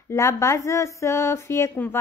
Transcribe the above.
La bază să fie cumva